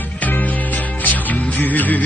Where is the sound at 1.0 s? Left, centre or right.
Left.